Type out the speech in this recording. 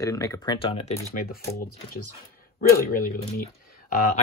They didn't make a print on it. They just made the folds, which is really, really, really neat.